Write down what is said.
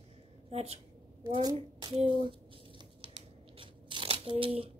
That's 1, 2, 3.